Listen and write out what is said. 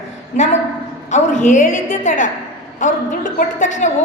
ನಮಗೆ ಅವ್ರು ಹೇಳಿದ್ದೇ ತಡ, ಅವ್ರು ದುಡ್ಡು ಕೊಟ್ಟ ತಕ್ಷಣ.